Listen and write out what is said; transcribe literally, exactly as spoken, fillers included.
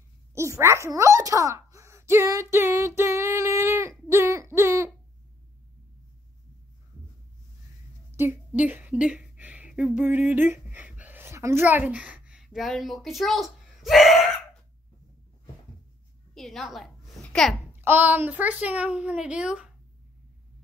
It's rock and roll time. Do, do, do, do, do, do, do, do, do, do. I'm driving. Driving more controls. He did not let. Okay. Um, the first thing I'm gonna do.